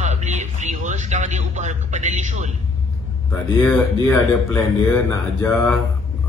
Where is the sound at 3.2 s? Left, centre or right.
Centre.